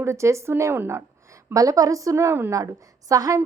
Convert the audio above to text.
చేస్తూనే ఉన్నాడు, బలపరుస్తూనే ఉన్నాడు, సహాయం.